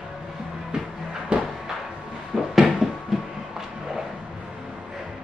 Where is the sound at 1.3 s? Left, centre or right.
Right.